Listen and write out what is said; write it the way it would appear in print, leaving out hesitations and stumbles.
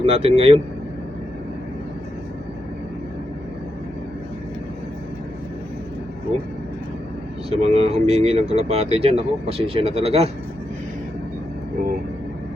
Natin ngayon. Oh, sa mga humingi ng kalapate dyan, ako, pasensya na talaga. Oh.